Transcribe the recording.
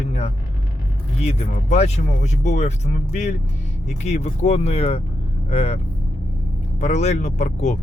Їдемо. Бачимо учбовий автомобіль, який виконує паралельну парковку.